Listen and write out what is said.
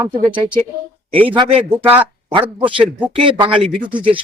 তুলতে চাইছে। এইভাবে গোটা ভারতবর্ষের বুকে বাঙালি বিরোধী যে।